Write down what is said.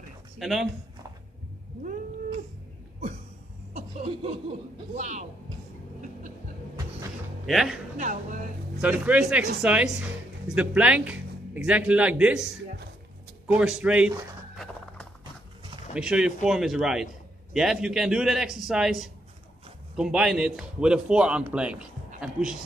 En dan? Wow. Yeah? Nou, So the first exercise is the plank, exactly like this. Core straight. Make sure your form is right. Yeah, if you can do that exercise, combine it with a forearm plank and push yourself.